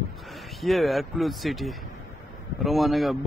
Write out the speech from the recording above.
ये यार clues city, रोमानियाका।